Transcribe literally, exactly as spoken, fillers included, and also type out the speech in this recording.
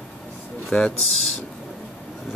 That's